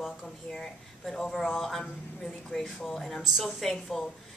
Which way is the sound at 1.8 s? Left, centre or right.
Left.